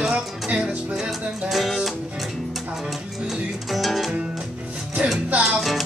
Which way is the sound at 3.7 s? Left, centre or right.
Centre.